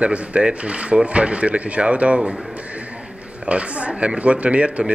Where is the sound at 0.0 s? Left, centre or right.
Right.